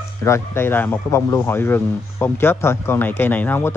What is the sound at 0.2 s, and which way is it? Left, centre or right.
A man's voice, centre.